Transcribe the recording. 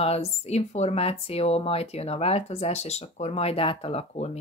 Az információ, majd jön a változás, és akkor majd átalakul.